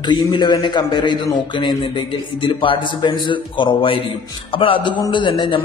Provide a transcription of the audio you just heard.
Dream 11-നെ compare ചെയ്ത് നോക്കണമെന്നുണ്ടെങ്കിൽ ഇതിൽ participants കുറവായിരിക്കും. അപ്പോൾ അതുകൊണ്ട് തന്നെ നമ്മൾ